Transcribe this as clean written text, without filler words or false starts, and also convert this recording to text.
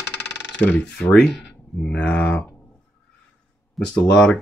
It's going to be 3. No. Mr.